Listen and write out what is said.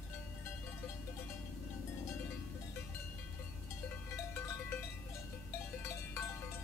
(no speech)